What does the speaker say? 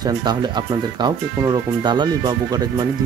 চান, তাহলে আপনাদের কাউকে কোনো রকম দালালি বা বোকারেজ মানি।